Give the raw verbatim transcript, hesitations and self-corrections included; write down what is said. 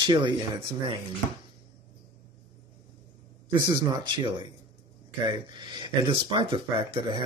Chili in its name, this is not chili, okay? And despite the fact that it has